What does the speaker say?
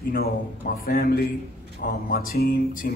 You know, my family, my team, Team.